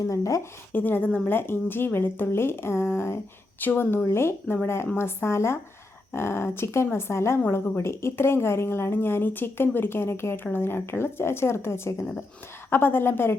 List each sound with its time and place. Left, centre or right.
0.1 s speech: left
0.7 s speech: left